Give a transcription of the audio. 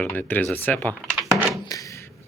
Три зацепа.